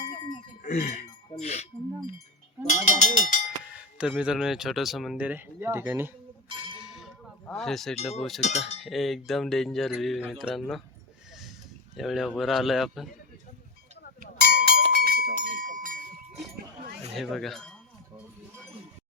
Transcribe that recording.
तर मित्रांनो, हे छोटंसं मंदिर आहे या ठिकाणी. हे साईडला पाहू शकता, हे एकदम डेंजर व्ह्यू आहे मित्रांनो. एवढ्या वर आलोय आपण. आणि हे बघा.